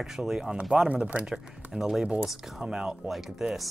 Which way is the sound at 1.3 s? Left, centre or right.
Centre.